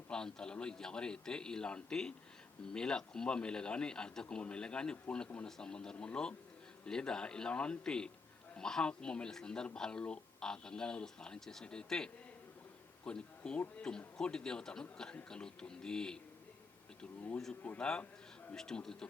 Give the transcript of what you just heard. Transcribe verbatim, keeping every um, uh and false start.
ప్రాంతాలలో ఎవరైతే ఇలాంటి మేళ, కుంభమేళ కానీ, అర్ధ కుంభమేళ కానీ, పూర్ణ కుంభ సందర్భంలో లేదా ఇలాంటి మహాకుంభమేళ సందర్భాలలో ఆ గంగానదిలో స్నానం చేసినట్టయితే కొన్ని కోట్లు ముక్కోటి దేవత అనుగ్రహం కలుగుతుంది. ప్రతిరోజు కూడా విష్ణుమూర్తితో.